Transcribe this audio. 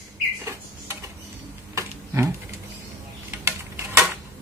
Hah?